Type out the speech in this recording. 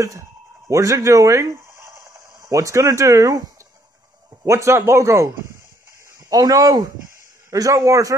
What is it doing? What's gonna do? What's that logo? Oh no! Is that what?